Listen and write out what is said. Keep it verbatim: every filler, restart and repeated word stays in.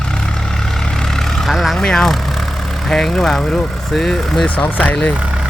ฐานหลังไม่เอา แพงหรือเปล่าไม่รู้ ซื้อมือสองใส่เลย